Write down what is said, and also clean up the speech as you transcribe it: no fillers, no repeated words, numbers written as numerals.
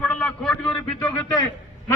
ಕೊಡಲ್ಲ, ಕೋರ್ಟ್ಗೆ ಬಿದ್ದೋಗುತ್ತೆ.